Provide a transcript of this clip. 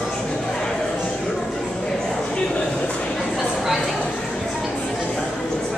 That's surprising.